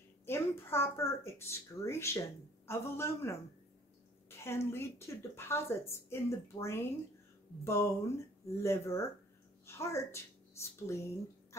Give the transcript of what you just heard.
Improper excretion of aluminum can lead to deposits in the brain, bone, liver, heart, spleen,